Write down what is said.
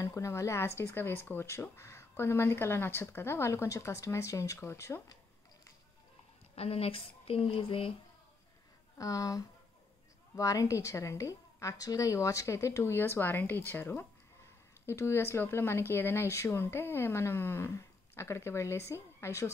అనుకున్న వాళ్ళు యాస్టీస్గా వేసుకోవచ్చు. కొంతమందికి అలా నచ్చదు కదా, వాళ్ళు కొంచెం కస్టమైజ్ చేయించుకోవచ్చు. And the next thing is a warranty ఇచ్చారండి. యాక్చువల్గా ఈ వాచ్కి అయితే 2 ఇయర్స్ వారంటీ ఇచ్చారు. ఈ 2 ఇయర్స్ లోపల మనకి ఏదైనా ఇష్యూ ఉంటే మనం అక్కడికి వెళ్ళేసి ఆ ఇష్యూ